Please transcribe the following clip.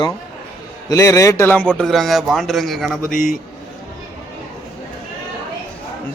இதுலேயே ரேட்டெல்லாம் போட்டிருக்கிறாங்க. பாண்டுரங்க கணபதி.